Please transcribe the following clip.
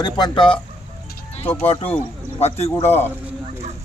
వరి పంటతో పాటు పత్తి కూడా.